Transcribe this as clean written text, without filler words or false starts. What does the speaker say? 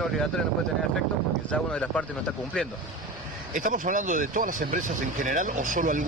Obligatoria no puede tener efecto porque ya una de las partes no está cumpliendo. ¿Estamos hablando de todas las empresas en general o solo algunas?